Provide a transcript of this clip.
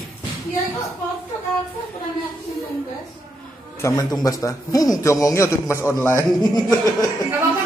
Iya kok padha karo aku kurang aku sing tumbas. Sampeyan tumbas ta? Diomongi aja tumbas online. Gak apa-apa.